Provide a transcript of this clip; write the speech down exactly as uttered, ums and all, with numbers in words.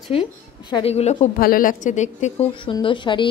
শাড়িগুলো খুব ভালো লাগছে দেখতে, খুব সুন্দর শাড়ি।